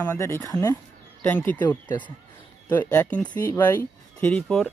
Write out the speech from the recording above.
আমাদের এখানে ট্যাঙ্কিতে উঠতেছে। তো 1 ইঞ্চি বাই 3/4।